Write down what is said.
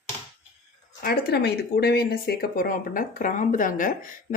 அடுத்து நம்ம இது கூடவே என்ன சேர்க்க போகிறோம் அப்படின்னா கிராம்பு தாங்க. இந்த